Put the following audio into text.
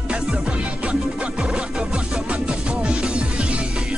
As I rock, rock, rock, rock, rock, rock the microphone.